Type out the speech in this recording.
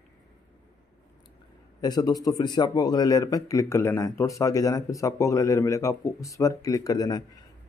ऐसे दोस्तों फिर से आपको अगले लेयर पर क्लिक कर लेना है, थोड़ा सा आगे जाना है, फिर से आपको अगला लेयर मिलेगा, आपको उस पर क्लिक कर देना है।